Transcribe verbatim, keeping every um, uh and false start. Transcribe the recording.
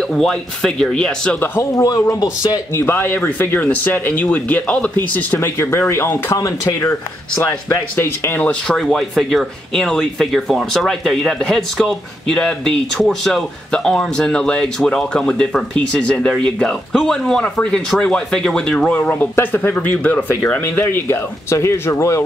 White figure. Yes, so the whole Royal Rumble set, you buy every figure in the set, and you would get all the pieces to make your very own commentator slash backstage analyst Tre White figure in Elite figure form. So right there, you'd have the head sculpt, you'd have the torso, the arms, and the legs would all come with different pieces, and there you go. Who wouldn't want a freaking Tre White figure with your Royal Rumble best of pay-per-view build-a-figure? I mean, there you go. So here's your Royal